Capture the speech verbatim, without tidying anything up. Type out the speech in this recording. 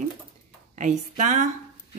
Ahí está.